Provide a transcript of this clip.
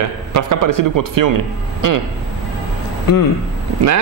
Pra ficar parecido com outro filme? Né?